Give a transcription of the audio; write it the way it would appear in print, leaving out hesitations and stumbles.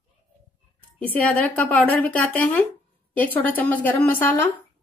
इसे अदरक का पाउडर भी कहते हैं। 1 छोटा चम्मच गरम मसाला।